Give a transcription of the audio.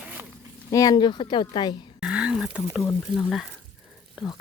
แม่นอยู่เขาเจ้าไตมาต้องโดนพี่น้องละ ดอก